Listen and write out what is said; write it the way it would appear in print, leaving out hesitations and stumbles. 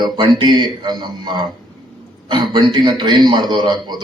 ಬಂಟಿ, ನಮ್ಮ ಬಂಟಿನ ಟ್ರೈನ್ ಮಾಡಿದವರಾಗ್ಬೋದು.